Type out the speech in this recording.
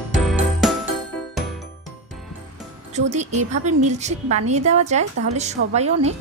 যদি এভাবে মিল্কশেক বানিয়ে দেওয়া যায় তাহলে সবাই অনেক